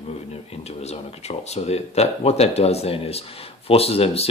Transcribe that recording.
Move into a zone of control. So what that does then is forces them to